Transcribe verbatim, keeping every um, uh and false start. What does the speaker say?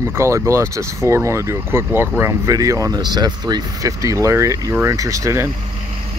McCauley Bill Estes Ford. Want to do a quick walk around video on this F three fifty Lariat you were interested in.